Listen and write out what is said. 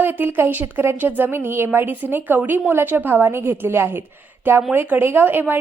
येथील काही शेतकऱ्यांच्या जमिनी एमआयडीसीने कवडी मोलाच्या भावाने घेतलेल्या आहेत. त्यामुळे कडेगाव.